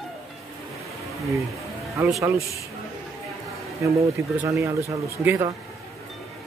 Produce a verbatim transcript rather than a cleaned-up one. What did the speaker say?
Nggih, halus-halus. Yang mau dipersani halus-halus. Nggih toh?